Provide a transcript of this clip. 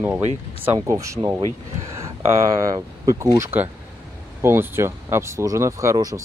Новый, сам ковш новый, ПКУшка полностью обслужена, в хорошем.